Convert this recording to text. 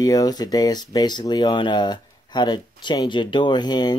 Today is basically on how to change your door hinge.